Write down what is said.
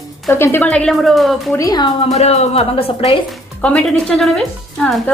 ତ କେମିତି କ'ଣ ଲାଗିଲା ମୋର ପୁରୀ ଆଉ ଆମର ବାବାଙ୍କ ସରପ୍ରାଇଜ, କମେଣ୍ଟରେ ନିଶ୍ଚୟ ଜଣାଇବେ। ହଁ ତ।